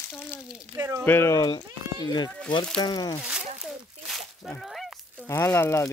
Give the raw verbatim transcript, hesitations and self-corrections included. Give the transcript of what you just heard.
Solo de, de Pero Pero le cortan la... Solo esto. Ah, la, la.